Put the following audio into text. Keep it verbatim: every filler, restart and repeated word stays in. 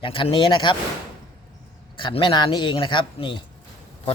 อย่างคันนี้นะครับ ขันไม่นานนี้เองนะครับ นี่ พอ